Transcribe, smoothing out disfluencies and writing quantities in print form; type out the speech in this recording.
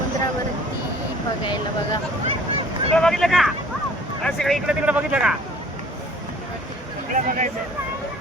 समुद्रावरती बघायला बघा. सगळं बघितलं का? सगळं इकडे तिकडे बघितलं का? इकडे बघायचं.